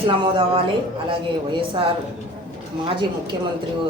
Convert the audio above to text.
నమోదవ్వాలి. అలాగే వైఎస్ఆర్ మాజీ ముఖ్యమంత్రి.